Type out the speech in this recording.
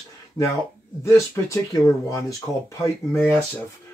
Now, this particular one is called Pipe Massive.